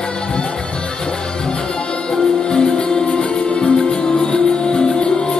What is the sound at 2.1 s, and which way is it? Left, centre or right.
Music, left.